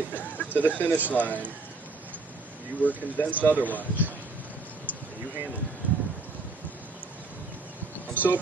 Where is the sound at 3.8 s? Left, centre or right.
Right.